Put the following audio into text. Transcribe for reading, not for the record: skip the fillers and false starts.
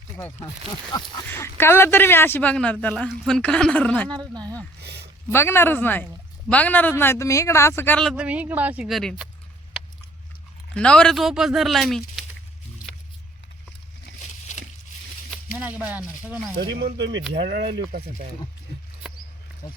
खाल्ला तरी मी अशी बघणार त्याला, पण खाणार नाही. खाणारच नाही हा. बघणारच नाही, बघणारच नाही. तुम्ही इकडं असं करलं तर मी इकडं अशी करीन. नवऱ्याच उपास धरलाय मी. मी नाही की बाय आणणार सगळं माहिती. तरी म्हणतो मी ढ्याळायलो कसं काय.